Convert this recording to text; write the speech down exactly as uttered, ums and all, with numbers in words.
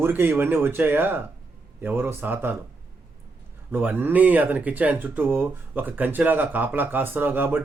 ఊరికే ఇవన్నీ వచ్చాయా? ఎవరో సాతాను. నువ్వన్నీ అతనికిచ్చి ఆయన చుట్టూ ఒక కంచెలాగా కాపలా కాస్తున్నావు కాబట్టి.